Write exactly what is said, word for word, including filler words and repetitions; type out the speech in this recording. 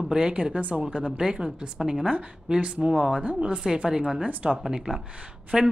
Break இருக்குது. So உங்களுக்கு அந்த பிரேக் வந்து ப்ரெஸ் பண்ணிங்கன்னா வீல்ஸ் மூவ் ஆகாது, உங்களுக்கு சேஃபாக நீங்கள் வந்து ஸ்டாப் பண்ணிக்கலாம். ஃப்ரண்ட்.